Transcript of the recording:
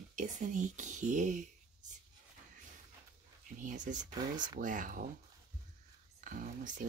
Isn't he cute? And he has a zipper as well. Let's see.